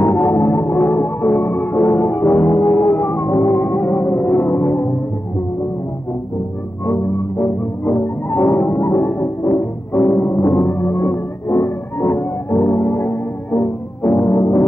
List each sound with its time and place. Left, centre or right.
0.0 s organ: left
1.3 s music: left
3.7 s music: left
6.9 s music: left